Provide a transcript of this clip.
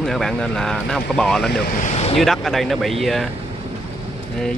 Các bạn, nên là nó không có bò lên được. Dưới đất ở đây nó bị.